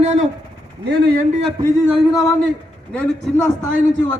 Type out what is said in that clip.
నేను MBA PG చదివిన వాడిని. నేను చిన్న స్థాయి నుంచి.